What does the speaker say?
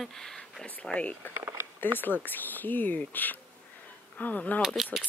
That's like, this looks huge. I don't know, this looks